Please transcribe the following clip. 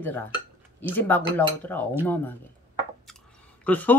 이제 막 올라오더라. 어마어마하게. 그 서울.